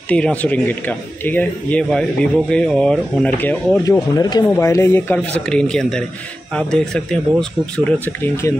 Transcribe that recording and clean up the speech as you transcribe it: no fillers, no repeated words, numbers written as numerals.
1300 ringgit का, ठीक है। ये वीवो के और होनर के। और जो होनर के मोबाइल है ये कर्व स्क्रीन के अंदर है, आप देख सकते हैं बहुत खूबसूरत स्क्रीन के अंदर।